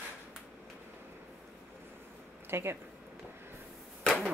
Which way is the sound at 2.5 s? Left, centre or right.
Right.